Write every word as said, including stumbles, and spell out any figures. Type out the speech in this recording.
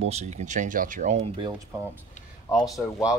So you can change out your own bilge pumps. Also, while